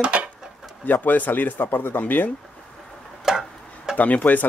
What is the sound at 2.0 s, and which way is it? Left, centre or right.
Speech, left.